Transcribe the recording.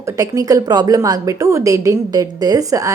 Technical problem ಆಗಿಬಿಟ್ಟು they didn't did this.